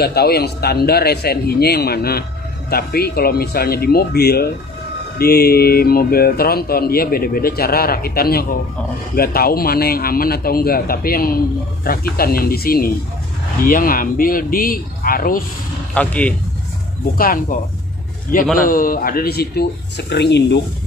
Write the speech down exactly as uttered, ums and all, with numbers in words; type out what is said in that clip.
Nggak tahu yang standar S N I-nya yang mana. Tapi kalau misalnya di mobil, di mobil tronton dia beda-beda cara rakitannya kok. Oh. Nggak tahu mana yang aman atau enggak. Tapi yang rakitan yang di sini dia ngambil di arus kaki. Bukan kok. Dia ke, ada di situ sekering induk.